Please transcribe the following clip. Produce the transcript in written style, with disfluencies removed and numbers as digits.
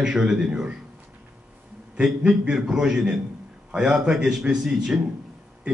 Şöyle deniyor. Teknik bir projenin hayata geçmesi için.